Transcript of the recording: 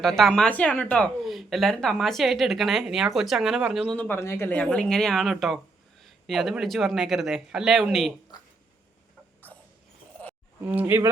തമാശയാണ് കേട്ടോ, എല്ലാവരും തമാശയായിട്ട് എടുക്കണേ. ഇനി ആ കൊച്ചു അങ്ങനെ പറഞ്ഞൊന്നും പറഞ്ഞേക്കല്ലേ, ഞങ്ങൾ ഇങ്ങനെയാണ് കേട്ടോ. ഇനി അത് വിളിച്ചു പറഞ്ഞേക്കരുതേ, അല്ലേ ഉണ്ണി? ഇവിടെ.